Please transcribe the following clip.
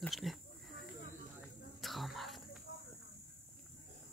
Noch schnell. Traumhaft.